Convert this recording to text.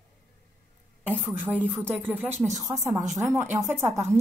Il faut que je voie les photos avec le flash, mais je crois que ça marche vraiment. Et en fait, ça part.